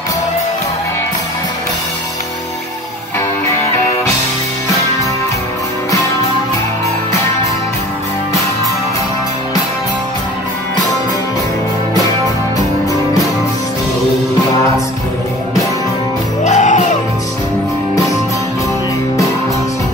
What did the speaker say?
Slow lights.